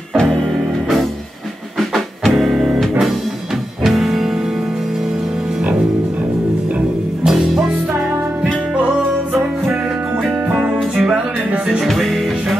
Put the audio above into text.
Hostile pit bulls or quick wit pulls you out of any situation.